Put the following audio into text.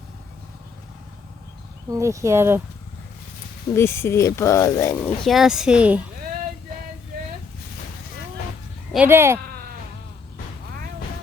দেখি আরো বিশ্রী পাওয়া যায় নাকি আছে। এরে।